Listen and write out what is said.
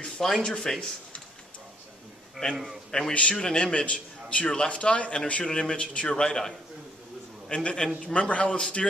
Find your face, and we shoot an image to your left eye, and we shoot an image to your right eye. And remember how I was steering?